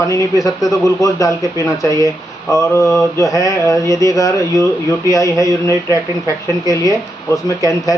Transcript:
पानी नहीं पी सकते तो ग्लूकोज डाल के पीना चाहिए। और जो है यदि अगर UTI है, urinary tract infection के लिए, उसमें।